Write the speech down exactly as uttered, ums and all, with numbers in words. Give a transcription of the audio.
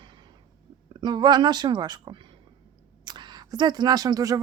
Ну, ва- нашим важко. Ви знаєте, нашим дуже.